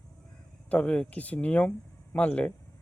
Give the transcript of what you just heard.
তবে কিছু নিয়ম মানলে।